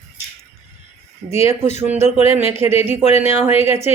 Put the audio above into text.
দিয়ে খুব সুন্দর করে মেখে রেডি করে নেওয়া হয়ে গেছে।